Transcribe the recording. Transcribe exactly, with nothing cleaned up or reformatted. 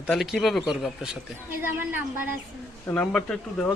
তাহলে কিভাবে করবে আপনার সাথে? এই যে আমার নাম্বার আছে। নাম্বারটা একটু দেওয়া।